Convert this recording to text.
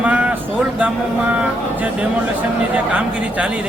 16 ગામોમાં જે ડેમોલેશનની જે કામગીરી ચાલી રહી.